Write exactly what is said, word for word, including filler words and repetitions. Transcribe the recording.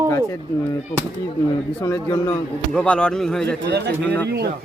গাছের উম, প্রকৃতি উম, দূষণের জন্য গ্লোবাল ওয়ার্মিং হয়ে যাচ্ছে, সেই জন্য।